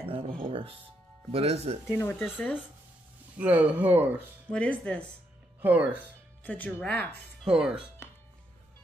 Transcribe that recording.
Not a horse. What is it? Do you know what this is? No, horse. What is this? Horse. It's a giraffe. Horse.